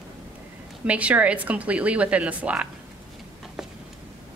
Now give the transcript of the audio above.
Make sure it's completely within the slot.